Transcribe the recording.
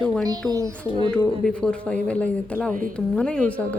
1 to 4, before 5 ಎಲ್ಲ ಇರುತ್ತಲ್ಲ, ಅವ್ರಿಗೆ ತುಂಬಾ ಯೂಸ್ ಆಗುತ್ತೆ.